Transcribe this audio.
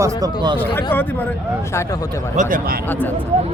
বাস্তব পাওয়া যাবে। 60ও হতে পারে। হতে পারে। আচ্ছা আচ্ছা।